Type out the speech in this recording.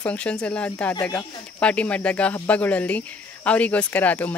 Functions ಎಲ್ಲ ಅಂತ ಆದಾಗ, ಪಾರ್ಟಿ ಮಾಡಿದಾಗ, ಹಬ್ಬಗಳಲ್ಲಿ ಅವರಿಗೋಸ್ಕರ ಅದು.